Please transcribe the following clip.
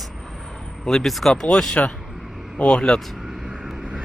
Либідська площа, огляд.